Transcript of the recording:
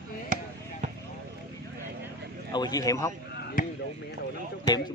Ở vị trí hiểm hóc. Điểm.